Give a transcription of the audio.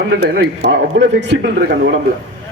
ஏன்னா அவ்வளோ ஃபிளெக்சிபிள் இருக்கு அந்த உடம்புல.